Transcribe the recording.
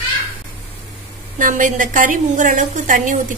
நம்ம இந்த கறி முங்குற அளவுக்கு தண்ணி ஊற்றி.